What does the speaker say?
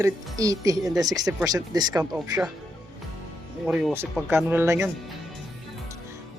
180 and then 60% discount off siya. Seryoso, pagkano na lang yan?